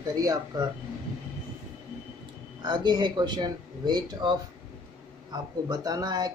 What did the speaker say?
करिए आपका। आगे है question weight of, आपको बताना है।